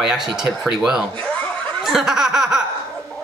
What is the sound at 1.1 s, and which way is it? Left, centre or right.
Chuckle, centre.